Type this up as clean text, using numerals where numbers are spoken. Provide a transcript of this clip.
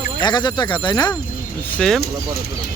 1000 টাকা, তাই না? সেম।